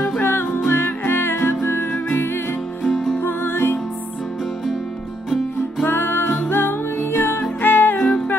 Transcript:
Arrow wherever it points. Follow your arrow.